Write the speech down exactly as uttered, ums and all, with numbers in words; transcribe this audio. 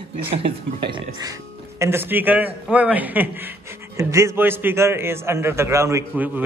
This one is the brightest. And the speaker, wait, wait. This boy speaker is under the ground. We, we, we